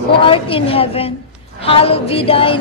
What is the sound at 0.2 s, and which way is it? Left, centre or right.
A woman's voice, centre.